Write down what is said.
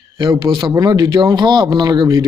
এয়া উপস্থাপনৰ দ্বিতীয় অংশ, আপোনালোকে ভিডিঅ'।